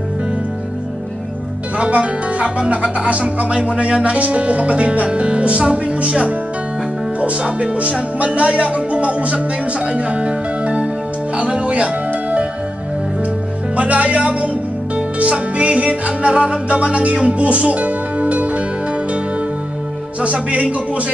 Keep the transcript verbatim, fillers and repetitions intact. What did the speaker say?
Habang, habang nakataas ang kamay mo na yan, nais ko po, kapatid, na kausapin mo siya. Kausapin mo siya. Malaya kang kumausap ngayon sa Kanya. Hallelujah. Malaya mong sabihin ang nararamdaman ng iyong puso. Sasabihin ko po sa